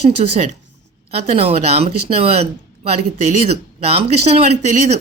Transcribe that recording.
చూశాడు. అతను రామకృష్ణ వాడికి తెలీదు, రామకృష్ణని వాడికి తెలీదు.